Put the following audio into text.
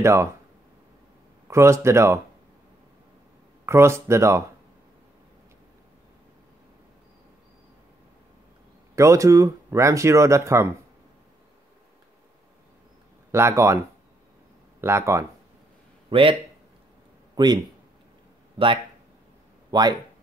Door. Close the door. Close the door. Go to ramshiro.com. ลาก่อน ลาก่อน Red, green, black, white.